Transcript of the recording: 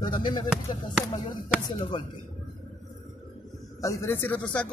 Pero también me permite alcanzar mayor distancia en los golpes. A diferencia del otro saco,